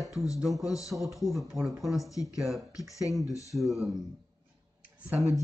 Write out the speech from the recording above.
Tous, donc on se retrouve pour le pronostic Pick 5 de ce samedi.